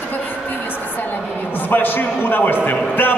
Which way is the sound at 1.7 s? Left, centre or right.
Left.